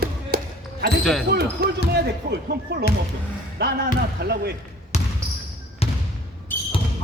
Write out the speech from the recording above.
다들 콜 좀 해야 돼, 콜. 형 콜 너무 없어. 나 달라고 해.